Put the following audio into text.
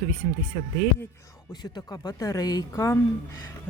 189. Ось така батарейка.